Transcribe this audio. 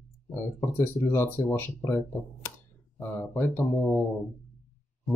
в процессе реализации ваших проектов. Поэтому.